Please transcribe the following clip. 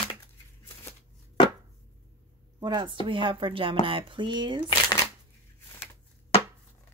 What else do we have for Gemini, please?